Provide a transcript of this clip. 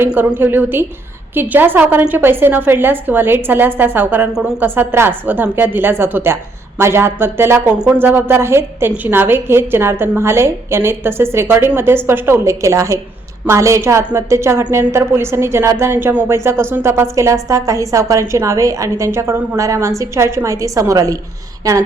करून ठेवली होती की ज्या सावकारांचे पैसे न फेडल्यास किंवा लेट झाल्यास त्या सावकारांकडून कसा त्रास व धमक्या दिल्या जात होत्या. माझ्या आत्महत्येला कोण कोण जबाबदार आहेत, त्यांची नावे घेत जनार्दन महाले याने तसेच रेकॉर्डिंगमध्ये स्पष्ट उल्लेख केला आहे. महाले याच्या आत्महत्येच्या घटनेनंतर पोलिसांनी जनार्दन यांच्या मोबाईलचा कसून तपास केला असता काही सावकारांची नावे आणि त्यांच्याकडून होणाऱ्या मानसिक छळाची माहिती समोर आली. यानंतर.